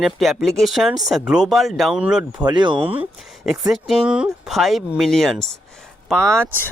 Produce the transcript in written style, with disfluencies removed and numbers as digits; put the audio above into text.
NFT applications, global download volume exceeding 5 millions, 5।